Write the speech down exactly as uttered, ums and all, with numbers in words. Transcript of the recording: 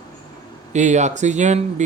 A oxygen, B.